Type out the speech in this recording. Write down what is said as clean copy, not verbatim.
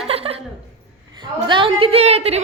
जाऊन किती वेळ तरी.